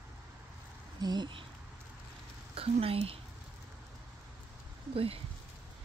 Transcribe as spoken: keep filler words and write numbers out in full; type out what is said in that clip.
นี่ ข้างใน อุ้ย